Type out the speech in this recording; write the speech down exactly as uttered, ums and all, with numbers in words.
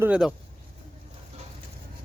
দাও।